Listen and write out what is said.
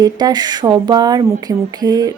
যেটা সবার মুখে মুখে।